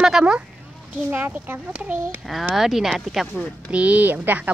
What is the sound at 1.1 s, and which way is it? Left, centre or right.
Speech, right.